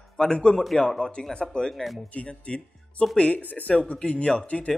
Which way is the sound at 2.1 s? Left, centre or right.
Left.